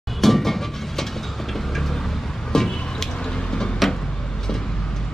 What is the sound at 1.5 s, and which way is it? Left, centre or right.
Vehicle, centre.